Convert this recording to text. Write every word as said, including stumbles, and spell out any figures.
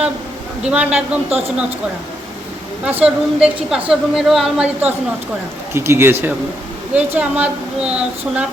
Demand একদম তছনছ করা। পাশের রুম দেখছি, পাশের রুমেরও আলমারি তছনছ করা। কি কি গিয়েছে আপনার? রয়েছে আমার আহ, সোনা।